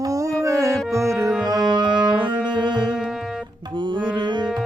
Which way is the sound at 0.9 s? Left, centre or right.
Right.